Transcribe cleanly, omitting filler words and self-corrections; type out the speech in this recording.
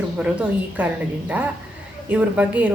ಬರೋದು ಈ ಕಾರಣದಿಂದ. ಇವ್ರ ಬಗ್ಗೆ.